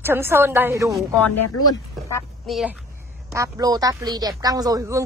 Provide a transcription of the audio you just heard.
Chấm sơn đầy đủ còn đẹp luôn. Táp đi này. Táp lô táp ly đẹp căng rồi, gương.